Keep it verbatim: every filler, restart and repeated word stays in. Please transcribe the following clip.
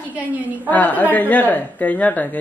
കഴിഞ്ഞു. ആ, അത് കഴിഞ്ഞോട്ടെ കഴിഞ്ഞോട്ടെ.